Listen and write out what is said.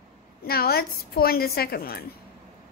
Now let's pour in the second one.